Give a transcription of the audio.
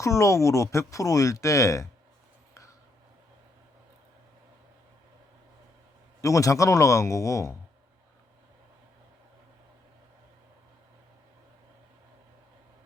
clock으로 100%일 때 요건 잠깐 올라간 거고.